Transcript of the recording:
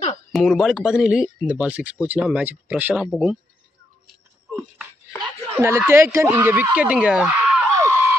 3 பாலுக்கு 17. இந்த பால் 6 போச்சுன்னா மேட்ச் ப்ரெஷராக போகும். நல்ல டேக்கன், இங்கே விக்கெட்டுங்க.